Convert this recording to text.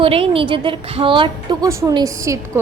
করেই নিজেদের খাওয়ারটুকু সুনিশ্চিত।